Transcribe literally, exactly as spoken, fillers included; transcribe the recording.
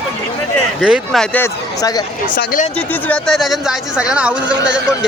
घेत नाही तेच. सगळ्या सगळ्यांची तीच व्यथा आहे. त्याच्यात जायची सगळ्यांना हौस असते, पण त्याच्यात कोण.